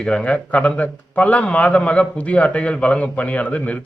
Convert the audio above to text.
கடந்த பல மாதமாக புதிய அட்டைகள் வழங்கும் பணியானது நிறுத்தி.